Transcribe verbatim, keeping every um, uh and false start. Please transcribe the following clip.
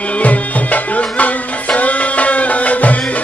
Gönlüm sevmedi.